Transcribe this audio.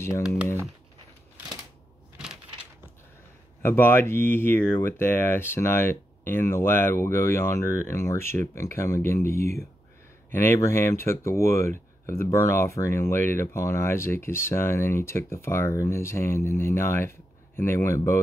Young men. Abide ye here with the ass, and I and the lad will go yonder and worship and come again to you. And Abraham took the wood of the burnt offering and laid it upon Isaac his son, and he took the fire in his hand and a knife, and they went both.